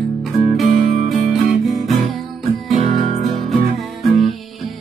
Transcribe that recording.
Stand by me.